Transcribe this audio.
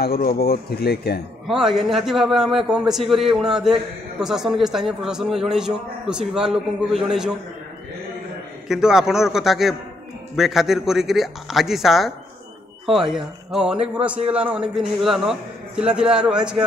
ଆଗରୁ ଅବଗତ ଥିଲେ କେଁ? ହଁ ଆଜ୍ଞା, ନିହାତି ଭାବେ ଆମେ କମ୍ ବେଶୀ କରି ଉଣା ଅଧିକ ପ୍ରଶାସନକେ, ସ୍ଥାନୀୟ ପ୍ରଶାସନକେ ଜଣେଇଛୁ, କୃଷି ବିଭାଗ ଲୋକଙ୍କୁ ବି ଜଣେଇଛୁ। କିନ୍ତୁ ଆପଣଙ୍କର କଥାକେ ବେଖାତିର କରିକିରି ଆଜି ସାର୍। ହଁ ଆଜ୍ଞା, ହଁ, ଅନେକ ବରଷ ହେଇଗଲାନ, ଅନେକ ଦିନ ହେଇଗଲାନ, ଥିଲା ଥିଲା ଆରୁ ଆଜକା।